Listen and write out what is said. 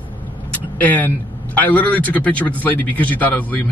And I literally took a picture with this lady because she thought I was Liam.